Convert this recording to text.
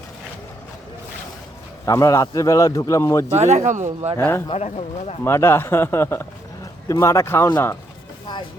আমরা রাত্রেবেলা ঢুকলাম মসজিদে। হ্যাঁ, মাডা তুমি মাটা খাও না।